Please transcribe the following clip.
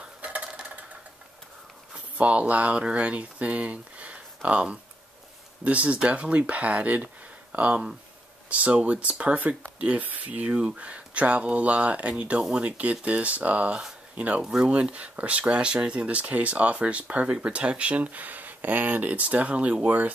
Fall out or anything. This is definitely padded, so it's perfect if you travel a lot and you don't want to get this ruined or scratched or anything. This case offers perfect protection, and it's definitely worth.